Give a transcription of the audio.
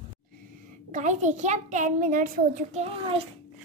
Guys देखिए अब 10 minutes हो चुके हैं और।